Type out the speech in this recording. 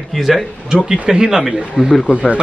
की जाए जो कि कहीं ना मिले। बिल्कुल सर।